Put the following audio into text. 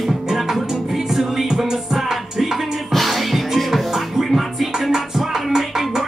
And I couldn't picture leaving the side, even if I hated him. I grit my teeth and I try to make it work.